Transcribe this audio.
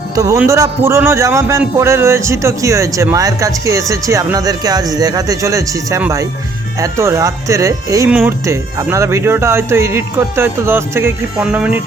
তো বন্ধুরা, পুরনো জামা প্যান্ট পরে রয়েছি তো কি হয়েছে, মায়ের কাছকে এসেছি, আপনাদেরকে আজ দেখাতে চলেছি শ্যাম ভাই। এত রাত্রে এই মুহূর্তে আপনারা ভিডিওটা হয়তো এডিট করতে হয়তো 10 থেকে কি 15 মিনিট।